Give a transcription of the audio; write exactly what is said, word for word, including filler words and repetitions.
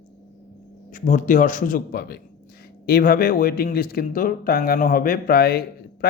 ভর্তি হওয়ার সুযোগ পাবে। এইভাবে ওয়েটিং লিস্ট কিন্তু টাঙ্গানো হবে প্রায়। প্রায়।